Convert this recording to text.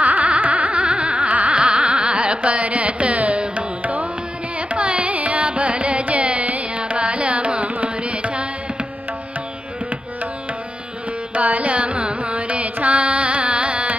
परत हूँ तोरे पैया बल जय बालम मोरे छाया, बालम मोरे छाया।